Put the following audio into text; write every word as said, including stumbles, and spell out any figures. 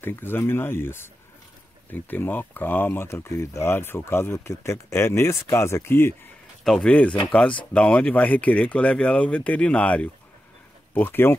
Tem que examinar isso. Tem que ter maior calma, tranquilidade. Se for o caso, vou ter até... É, nesse caso aqui, talvez, é um caso da onde vai requerer que eu leve ela ao veterinário. Porque é um